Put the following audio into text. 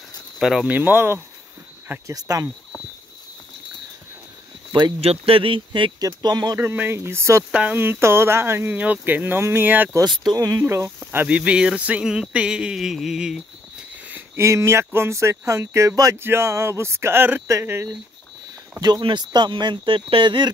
Pero mi modo, aquí estamos. Pues yo te dije que tu amor me hizo tanto daño que no me acostumbro a vivir sin ti. Y me aconsejan que vaya a buscarte. Yo honestamente pedir.